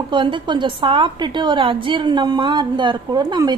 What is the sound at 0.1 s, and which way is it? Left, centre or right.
A woman's voice, right.